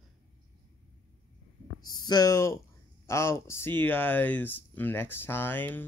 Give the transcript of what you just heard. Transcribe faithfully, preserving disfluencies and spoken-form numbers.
So, I'll see you guys next time.